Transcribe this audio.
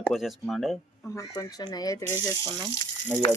పోసేసుకుందాం అండి. కొంచెం నెయ్యి అయితే వేసేసుకుందాం. నెయ్యి.